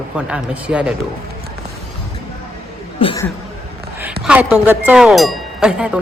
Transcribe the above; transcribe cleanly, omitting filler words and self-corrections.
ทุกคนอ่ะไม่เชื่อเดี๋ยวดู ถ่ายตรงกระจก เอ้ยถ่ายตรง